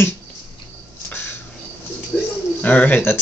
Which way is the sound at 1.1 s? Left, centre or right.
Left.